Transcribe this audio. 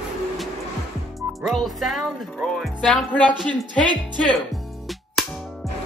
Roll sound. Rolling. Sound production, take two.